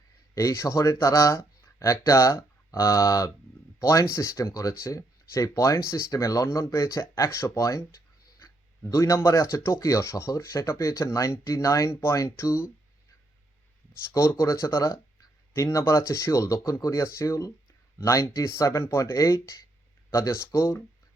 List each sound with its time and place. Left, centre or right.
0.3 s speech: left
14.1 s speech: left